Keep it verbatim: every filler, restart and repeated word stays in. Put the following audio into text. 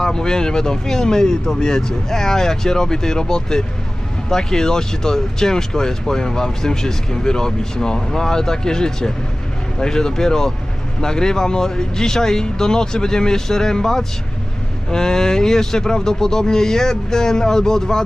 Mówiłem, że będą filmy i to wiecie. A jak się robi tej roboty takiej ilości, to ciężko jest, powiem wam, z tym wszystkim wyrobić, no. No ale takie życie. Także dopiero nagrywam, no dzisiaj do nocy będziemy jeszcze rębać. Yy, I jeszcze prawdopodobnie jeden albo dwa.